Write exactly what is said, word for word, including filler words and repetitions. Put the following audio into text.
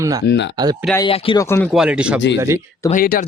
না। না। আর প্রায় একই রকমই কোয়ালিটি সবগুলারই। তো ভাই, এটার।